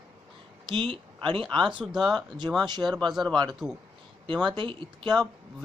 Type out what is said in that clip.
की आणि आजसुद्धा जेव्हा शेअर बाजार वाढतो तेव्हा ते इतक्या.